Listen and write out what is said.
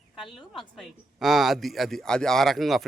కళ్ళు మాకు స్ప్రైట్. అది అది అది ఆ రకంగా.